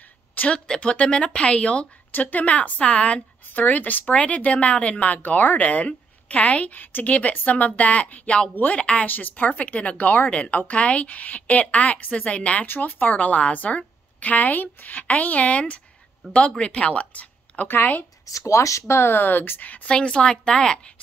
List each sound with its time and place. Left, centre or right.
0.5 s a woman's voice: left
12.6 s a woman's voice: left
17.6 s speech: left
18.3 s speech: left
19.9 s a woman's voice: centre